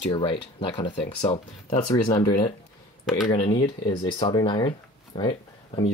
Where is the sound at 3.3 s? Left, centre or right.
Left.